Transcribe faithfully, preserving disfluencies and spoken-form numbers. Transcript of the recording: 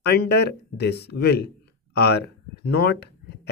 under this will are not.